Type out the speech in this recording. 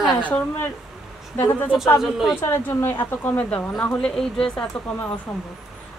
হ্যাঁ, শোরুমের দেখা যাচ্ছে পাবলিক প্রচারের জন্য এত কমে দেওয়া, না হলে এই ড্রেস এত কমে অসম্ভব।